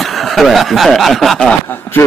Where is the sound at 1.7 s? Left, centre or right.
Left.